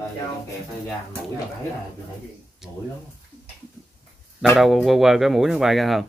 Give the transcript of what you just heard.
Kẹt ra mũi là thấy là mũi lắm. Đâu đâu quơ quơ cái mũi nó bay ra không?